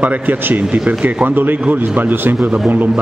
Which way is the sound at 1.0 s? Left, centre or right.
Right.